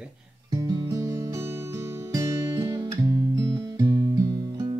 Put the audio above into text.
(no speech)